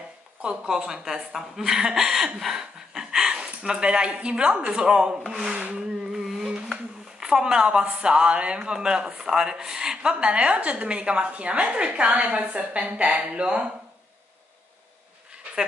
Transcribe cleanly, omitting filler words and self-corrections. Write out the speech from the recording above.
Col coso in testa. Vabbè dai, i vlog sono... Fammela passare, fammela passare. Va bene, oggi è domenica mattina, mentre il cane fa il serpentello.